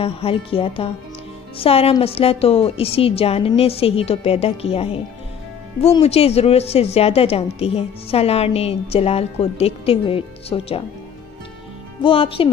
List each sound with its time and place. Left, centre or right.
0.0 s speech: left
12.0 s speech: left